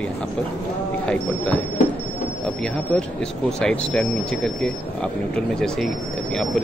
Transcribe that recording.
यहाँ पर दिखाई पड़ता है। अब यहाँ पर इसको साइड स्टैंड नीचे करके आप न्यूट्रल में जैसे ही यहाँ पर।